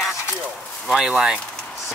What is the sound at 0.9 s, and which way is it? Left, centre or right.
Speech, centre.